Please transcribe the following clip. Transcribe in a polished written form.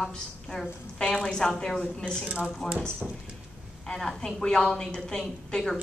There are families out there with missing loved ones. And I think we all need to think bigger.